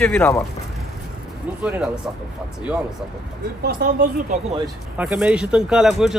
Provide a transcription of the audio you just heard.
Ce vină am acum? Nu Sorin a lăsat-o în față, eu am lăsat-o în față. Pe asta am văzut-o acum aici. Dacă mi-a ieșit în calea cu eu, ce